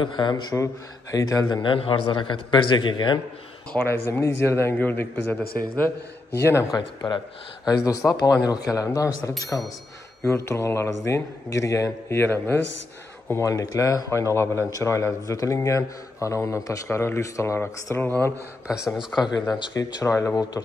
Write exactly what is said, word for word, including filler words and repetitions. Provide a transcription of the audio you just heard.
Ham shu Hayit oldidan har qaytib berjak ekan. Xorazmlik yerdan ko'rdik biza desangizlar, yana ham qaytib beradi. Aziz do'stlar, planirovkalarni tanishtirib chiqamiz. Ko'rib turganlaringizdek, kirgan yerimiz umonliklar, aynalar bilan chiroyli tuzatilgan. Ana undan tashqari lyustralar qistirilgan, pastimiz kafeldan chiqib chiroyli bo'lib turibdi.